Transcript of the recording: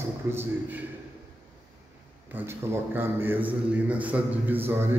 Inclusive. Pode colocar a mesa ali nessa divisória.